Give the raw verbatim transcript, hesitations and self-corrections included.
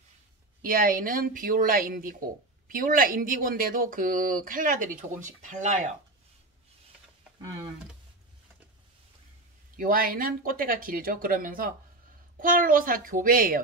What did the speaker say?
이 아이는 비올라 인디고. 비올라 인디고인데도 그 칼라들이 조금씩 달라요. 음. 이 아이는 꽃대가 길죠. 그러면서 코알로사 교배예요.